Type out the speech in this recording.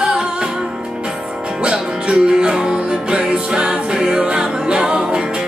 Welcome to the only place I feel I belong.